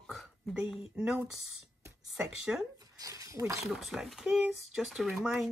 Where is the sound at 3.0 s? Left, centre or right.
Right.